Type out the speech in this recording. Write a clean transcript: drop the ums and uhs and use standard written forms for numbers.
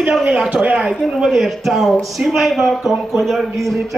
Ijo ŋila toya, ijeni bo etau, simai ba koŋ konyaŋirit.